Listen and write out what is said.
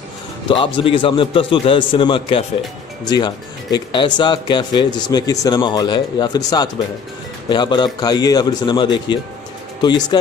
तो आप सभी के सामने प्रस्तुत है सिनेमा कैफ़े। जी हाँ, एक ऐसा कैफ़े जिसमें कि सिनेमा हॉल है या फिर साथ में है। यहाँ पर आप खाइए या फिर सिनेमा देखिए। तो इसका।